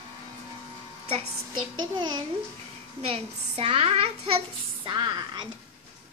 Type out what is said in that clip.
Just dip it in, then side to the side.